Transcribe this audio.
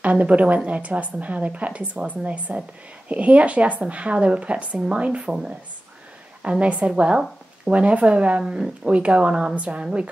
And the Buddha went there to ask them how their practice was, and they said, he actually asked them how they were practicing mindfulness. And they said, well, whenever we go on almsround, we